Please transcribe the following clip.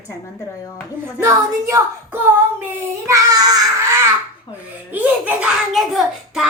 잘 만들어요. 이모가 잘 너는요 고민아 헐. 이 세상에서 다.